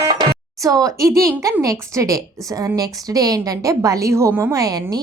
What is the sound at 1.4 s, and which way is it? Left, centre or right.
A woman's voice, right.